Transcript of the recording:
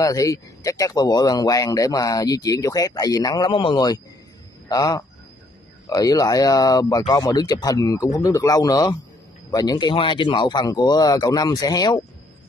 Thì chắc chắc và vội vàng vàng để mà di chuyển chỗ khác, tại vì nắng lắm đó mọi người. Đó. Rồi với lại bà con mà đứng chụp hình cũng không đứng được lâu nữa, và những cây hoa trên mộ phần của cậu Năm sẽ héo.